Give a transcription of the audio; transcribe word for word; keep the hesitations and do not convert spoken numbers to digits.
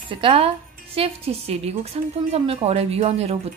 가 CFTC 미국 상품선물거래위원회로부터